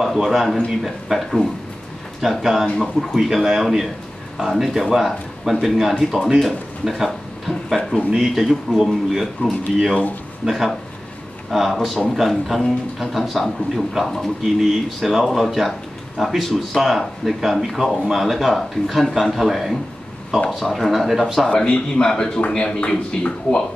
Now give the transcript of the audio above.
ตัวร่างนั้นมีแบบ8กลุ่ม จากการมาพูดคุยกันแล้วเนี่ยเนื่องจากว่ามันเป็นงานที่ต่อเนื่องนะครับ ทั้ง 8 กลุ่มนี้จะยุบรวมเหลือกลุ่มเดียวนะครับ ผสมกันทั้ง3กลุ่มที่ผมกล่าวมาเมื่อกี้นี้ เสร็จแล้วเราจะพิสูจน์ทราบในการวิเคราะห์ออกมา แล้วก็ถึงขั้นการแถลงต่อสาธารณะได้รับทราบ วันนี้ที่มาประชุมเนี่ยมีอยู่4พวก